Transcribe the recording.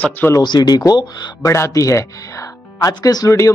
Sexual OCD को बढ़ाती है। आज के इस वीडियो।